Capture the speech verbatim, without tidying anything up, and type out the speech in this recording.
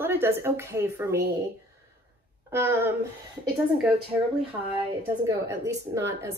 Does okay for me. Um, it doesn't go terribly high. It doesn't go, at least not as